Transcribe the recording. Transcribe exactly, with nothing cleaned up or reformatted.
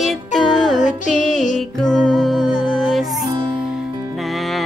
Itu tikus. Nah.